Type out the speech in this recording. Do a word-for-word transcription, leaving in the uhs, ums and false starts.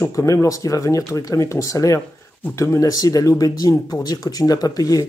Que même lorsqu'il va venir te réclamer ton salaire ou te menacer d'aller au Beddin pour dire que tu ne l'as pas payé.